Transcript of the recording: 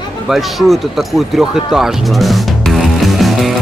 Большую тут такую трехэтажную.